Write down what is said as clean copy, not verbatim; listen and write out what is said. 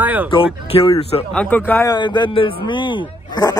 Go kill yourself. Uncle Kyle, and then there's me.